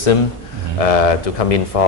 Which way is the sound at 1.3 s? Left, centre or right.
Left.